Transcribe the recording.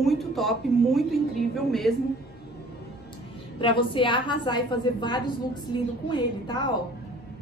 Muito top, muito incrível mesmo. Pra você arrasar e fazer vários looks lindos com ele, tá? Ó.